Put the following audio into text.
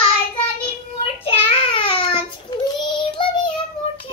I need more chance. Please let me have more chance.